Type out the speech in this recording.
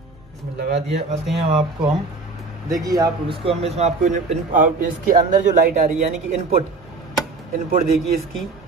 इसमें लगा दिया। आते हैं अब आपको हम, देखिए आप इसको हम इसमें आपको इसके अंदर जो लाइट आ रही है यानी कि इनपुट देखिए इसकी।